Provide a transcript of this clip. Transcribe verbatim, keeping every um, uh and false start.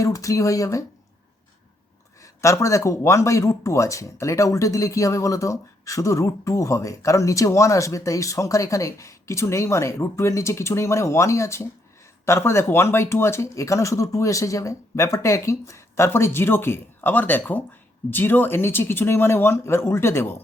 Root three হয়ে যাবে। তারপরে দেখো, one by root two আছে, তাহলে এটা উল্টে দিলে কী হবে বলো তো? শুধু রুট টু হবে, কারণ নিচে ওয়ান আসবে। তাই এই সংখ্যার এখানে কিছু নেই মানে, রুট টু এর নিচে কিছু নেই মানে ওয়ানই আছে। তারপরে দেখো, one by two আছে, এখানেও শুধু টু এসে যাবে, ব্যাপারটা একই। তারপরে জিরোকে আবার দেখো, জিরো এর নিচে কিছু নেই মানে ওয়ান, এবার উল্টে দেবো।